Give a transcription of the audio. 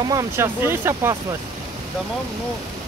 Домам сейчас есть опасность? Домам, ну,